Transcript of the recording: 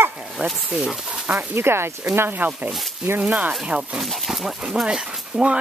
Okay, let's see. All right, you guys are not helping. You're not helping. What?